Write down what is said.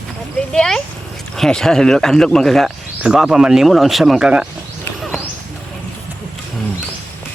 Pwede ay. Hadlok hadlok man ka nga. Kagwapa man nimo na unsa man ka nga.